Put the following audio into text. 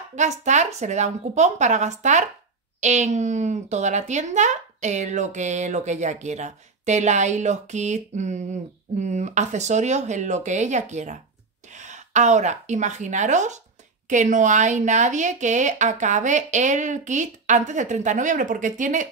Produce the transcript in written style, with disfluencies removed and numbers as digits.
gastar, se le da un cupón para gastar en toda la tienda, en lo que ella quiera. Tela, hilos, kit, accesorios, en lo que ella quiera. Ahora, imaginaros que no hay nadie que acabe el kit antes del 30 de noviembre, porque tiene